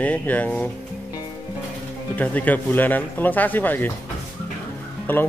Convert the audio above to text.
Ini yang sudah 3 bulanan, telung sasi, Pak, iki. Telung.